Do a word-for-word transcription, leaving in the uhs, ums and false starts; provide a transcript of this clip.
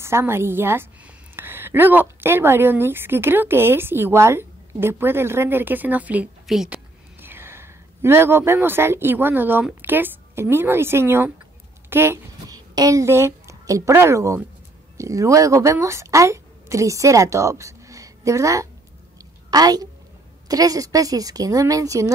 Amarillas. Luego el Baryonyx, que creo que es igual después del render que se nos filtró. Luego vemos al Iguanodon, que es el mismo diseño que el de el prólogo. Luego vemos al Triceratops. De verdad, hay tres especies que no he mencionado.